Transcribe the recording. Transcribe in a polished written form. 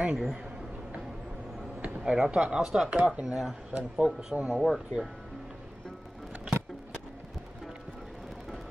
Ranger. All right, I'll stop talking now so I can focus on my work here.